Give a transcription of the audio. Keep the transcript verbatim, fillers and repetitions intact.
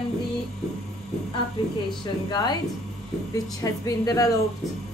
And the application guide, which has been developed.